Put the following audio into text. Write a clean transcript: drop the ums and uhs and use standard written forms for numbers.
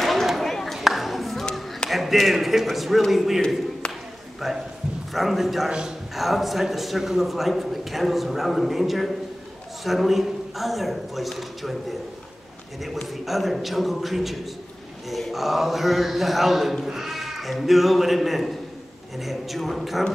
And then it was really weird. But from the dark, outside the circle of light from the candles around the manger, suddenly other voices joined in. And it was the other jungle creatures. They all heard the howling and knew what it meant and had come.